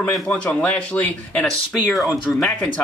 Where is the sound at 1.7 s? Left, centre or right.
Centre.